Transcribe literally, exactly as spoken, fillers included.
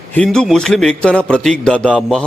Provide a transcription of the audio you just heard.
હિન્દુ મુસ્લિમ એકતાના પ્રતીક દાદા મહા.